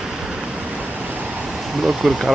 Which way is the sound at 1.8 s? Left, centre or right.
Centre.